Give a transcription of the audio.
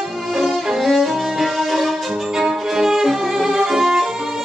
(no speech)